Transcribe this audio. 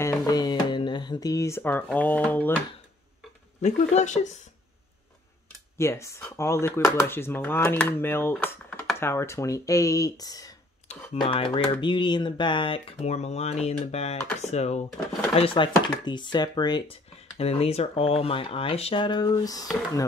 And then these are all liquid blushes. Yes, all liquid blushes. Milani, Melt, Tower 28, my Rare Beauty in the back, more Milani in the back. So I just like to keep these separate. And then these are all my eyeshadows. No,